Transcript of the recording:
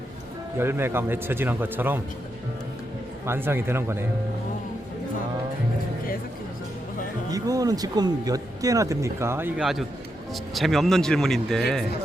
열매가 맺혀지는 것처럼 완성이 되는 거네요. 아, 좋게 해석해 주셔서. 이거는 지금 몇 개나 됩니까? 이게 아주 재미없는 질문인데.